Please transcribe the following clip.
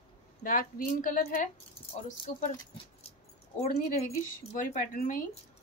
Dark green colour है और उसके ऊपर ओढ़नी रहेगी शिबोरी पैटर्न में ही।